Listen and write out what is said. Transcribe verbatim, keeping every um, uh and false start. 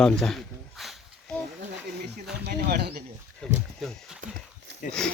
आमचा. दोन महिने वाढवलेले.